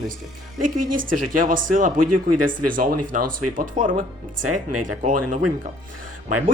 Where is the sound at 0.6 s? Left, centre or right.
Right.